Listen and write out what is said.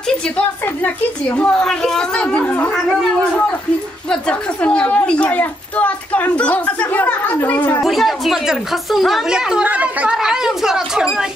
की छी तोरा से दिना की छी हम की छी से दिना बज्जर खसनिया बुढ़िया। तो अत हम अच्छा, हमरा हाथ नहि छै। बुढ़िया बज्जर खसनिया बुढ़िया तोरा देखाइ छै। की छोरा छोड़।